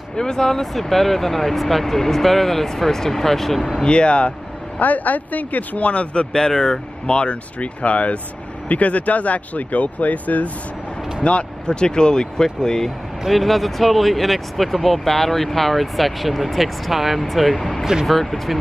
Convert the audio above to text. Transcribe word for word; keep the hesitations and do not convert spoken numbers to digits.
It was honestly better than I expected. It was better than its first impression. Yeah, I, I think it's one of the better modern streetcars because it does actually go places, not particularly quickly. I mean, it has a totally inexplicable battery-powered section that takes time to convert between